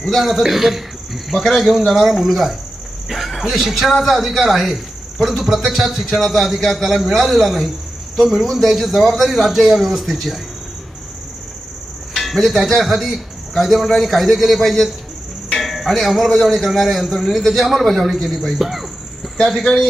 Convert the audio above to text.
उदाहरणार्थ तिथे बकऱ्या घेऊन जाणारा मुलगा आहे, म्हणजे शिक्षणाचा अधिकार आहे, परंतु प्रत्यक्षात शिक्षणाचा अधिकार त्याला मिळालेला नाही. तो मिळवून द्यायची जबाबदारी राज्य या व्यवस्थेची आहे. म्हणजे त्याच्यासाठी कायदेमंडळाने कायदे केले पाहिजेत आणि अंमलबजावणी करणाऱ्या यंत्रणेने त्याची अंमलबजावणी केली पाहिजे. त्या ठिकाणी.